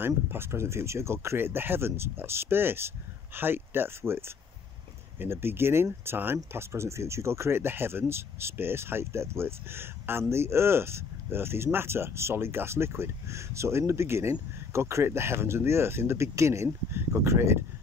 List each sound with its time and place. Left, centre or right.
0.0 s speech: right
5.2 s speech: right